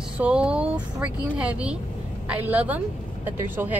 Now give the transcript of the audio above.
So freaking heavy. I love them, but they're so heavy.